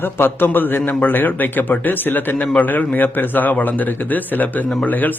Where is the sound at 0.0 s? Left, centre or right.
Left.